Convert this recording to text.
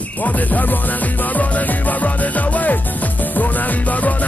Oh, this I run and keep running, keep running away. Run and keep running.